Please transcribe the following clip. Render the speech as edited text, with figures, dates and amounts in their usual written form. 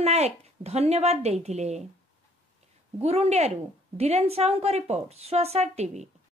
ନାୟକ ଧନ୍ୟବାଦ ଦେଇଥିଲେ। ଗୁରୁଣ୍ଡିଆରୁ ଧୀରେନ ସାହୁଙ୍କ ରିପୋର୍ଟ, ସ୍ୱସାର ଟିଭି।